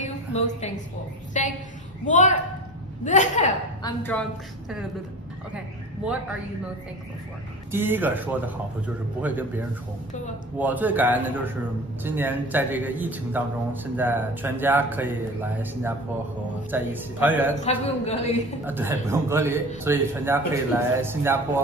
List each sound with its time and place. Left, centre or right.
1.3 s a sound: left
2.0 s a man's voice: left
3.8 s speech: centre
7.7 s a man's voice: centre
17.6 s a man's voice: left
18.7 s a man's voice: centre